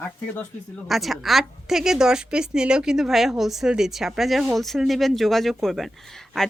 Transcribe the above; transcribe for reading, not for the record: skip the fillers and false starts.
8 থেকে 10 পিস নিলেও। আচ্ছা, 8 থেকে 10 পিস নিলেও কিন্তু ভাইয়া হোলসেল দিচ্ছে। আপনারা যারা হোলসেল নেবেন যোগাযোগ করবেন। আর